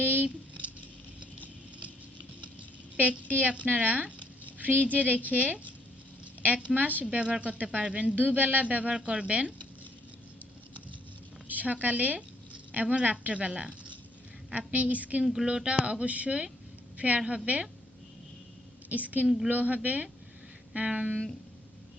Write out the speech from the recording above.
এই প্যাকটি আপনারা ফ্রিজে রেখে এক মাস ব্যবহার করতে পারবেন। দুবেলা ব্যবহার করবেন, সকালে এবং রাত্রেবেলা। আপনি স্কিন গ্লোটা অবশ্যই ফেয়ার হবে, স্কিন গ্লো হবে।